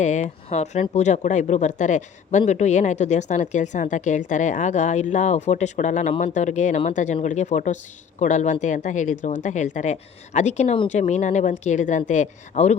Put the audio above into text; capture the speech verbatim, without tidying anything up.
ಅವ್ರ ಫ್ರೆಂಡ್ ಪೂಜಾ ಕೂಡ ಇಬ್ಬರು ಬರ್ತಾರೆ. ಬಂದುಬಿಟ್ಟು ಏನಾಯಿತು ದೇವಸ್ಥಾನದ ಕೆಲಸ ಅಂತ ಕೇಳ್ತಾರೆ. ಆಗ ಇಲ್ಲ, ಫೋಟೋಸ್ ಕೊಡಲ್ಲ ನಮ್ಮಂಥವ್ರಿಗೆ, ನಮ್ಮಂಥ ಜನಗಳಿಗೆ ಫೋಟೋಸ್ ಕೊಡಲ್ವಂತೆ ಅಂತ ಹೇಳಿದರು ಅಂತ ಹೇಳ್ತಾರೆ. ಅದಕ್ಕಿಂತ ಮುಂಚೆ ಮೀನಾನೇ ಬಂದು ಕೇಳಿದ್ರಂತೆ ಅವ್ರಿಗೂ.